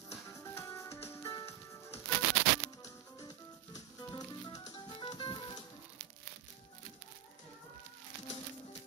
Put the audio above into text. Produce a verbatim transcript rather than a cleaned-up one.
(no speech)